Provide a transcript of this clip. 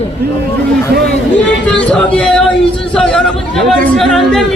이준석이에요. 이준석. 여러분 잊어버리시면 안 됩니다.